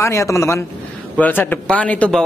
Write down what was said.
Ya teman-teman. Wheelset depan itu bawa.